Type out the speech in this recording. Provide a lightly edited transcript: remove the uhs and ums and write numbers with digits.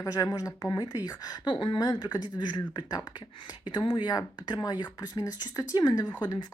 Я вважаю, можна помити їх. Ну, у мене, наприклад, діти дуже люблять тапки. І тому я тримаю їх плюс-мінус в чистоті, ми не виходимо в